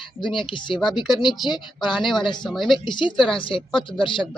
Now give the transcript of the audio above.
दुनिया की सेवा भी करनी चाहिए और आने वाले समय में इसी तरह से पथदर्शक।